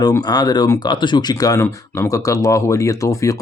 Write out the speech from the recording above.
ആദരവും കാത്തുസൂക്ഷിക്കാനും നമുക്കൊക്കെ അള്ളാഹു വലിയ തൗഫീഖ്.